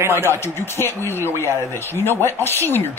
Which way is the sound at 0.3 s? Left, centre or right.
Left.